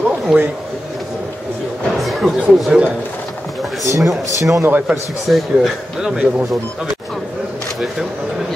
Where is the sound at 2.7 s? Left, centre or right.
Centre.